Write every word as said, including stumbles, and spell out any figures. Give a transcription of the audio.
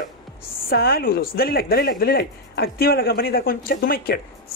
Saludos, dale like, dale like, dale like. Activa la campanita, concha tu maker.